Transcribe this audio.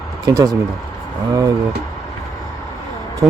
괜찮습니다. 아이고.